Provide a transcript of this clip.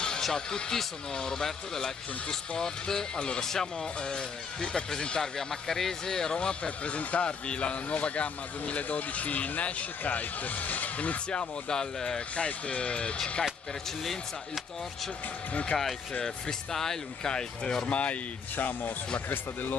Ciao a tutti, sono Roberto dell'Action to Sport. Allora, siamo qui per presentarvi a Maccarese, Roma, per presentarvi la nuova gamma 2012 Nash Kite. Iniziamo dal kite C-Kite per eccellenza, il Torch, un kite freestyle, un kite ormai diciamo sulla cresta dell'onda.